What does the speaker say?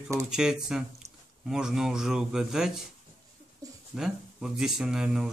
Получается, можно уже угадать, да? Вот здесь я, наверное,